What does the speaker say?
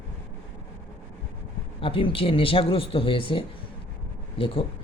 আফিম খেয়ে নেশাগ্রস্ত হয়েছে লেখক।